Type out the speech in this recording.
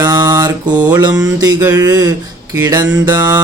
கோலம் திகழ் கிடந்தார்.